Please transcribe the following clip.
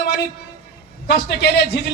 कष्ट केले, झिजले.